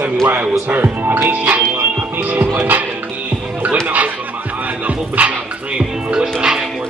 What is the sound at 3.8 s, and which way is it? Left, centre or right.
Music, right.